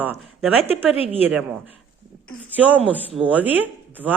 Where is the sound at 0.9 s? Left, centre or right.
Left.